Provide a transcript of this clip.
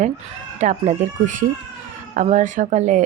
এটা আপনাদের খুশি। আমার সকালে।